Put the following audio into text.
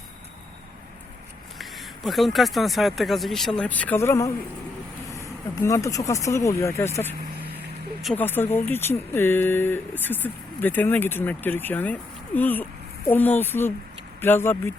Bakalım kaç tanesi hayatta kalacak. İnşallah hepsi kalır ama bunlarda çok hastalık oluyor arkadaşlar. Çok hastalık olduğu için sık sık veterinere götürmek gerekiyor yani. Uyuz olma olasılığı biraz daha büyük.